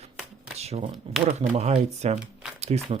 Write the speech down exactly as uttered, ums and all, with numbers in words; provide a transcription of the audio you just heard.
Що ворог намагається тиснути.